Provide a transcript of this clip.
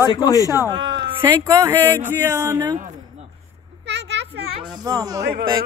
Sem correr, chão. Sem correr, Diana. Vamos, vou pegar.